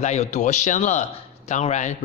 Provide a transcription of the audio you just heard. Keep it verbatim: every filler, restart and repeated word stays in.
袋有多深了。当然。